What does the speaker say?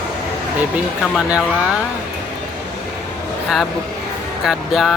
Bibingka Manila, avocado.